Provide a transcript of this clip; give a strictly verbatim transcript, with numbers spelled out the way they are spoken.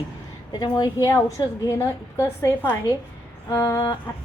त्याच्यामुळे हे औषध घेणं इतकं सेफ आहे.